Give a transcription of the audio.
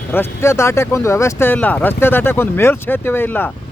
ರಸ್ತೆ ದಾಟಕ್ಕೆ ಒಂದು ವ್ಯವಸ್ಥೆ ಇಲ್ಲ, ರಸ್ತೆ ದಾಟಕ್ಕೆ ಒಂದು ಮೇಲ್ಸೇತುವೆ ಇಲ್ಲ.